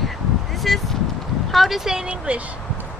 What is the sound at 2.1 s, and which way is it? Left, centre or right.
Speech, right.